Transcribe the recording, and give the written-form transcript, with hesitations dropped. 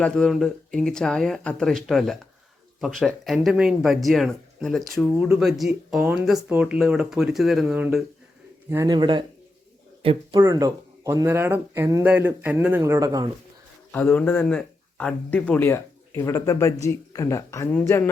അല്ലാത്തതുകൊണ്ട് എനിക്ക് ചായ അത്ര ഇഷ്ടമല്ല. പക്ഷേ എന്റെ മെയിൻ ബജ്ജിയാണ്. നല്ല ചൂട് ബജ്ജി ഓൺ the സ്പോട്ടിൽ ഇവിടെ പൊരിച്ചു തരുന്നതുകൊണ്ട് ഞാനിവിടെ എപ്പോഴും ഉണ്ടാവും. ഒന്നരാടം എന്തായാലും എന്നെ നിങ്ങളിവിടെ കാണും. അതുകൊണ്ട് തന്നെ അടിപൊളിയാണ് ഇവിടുത്തെ ബജ്ജി. കണ്ട 5 എണ്ണം.